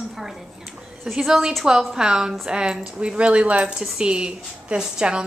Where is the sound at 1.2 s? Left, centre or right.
Centre.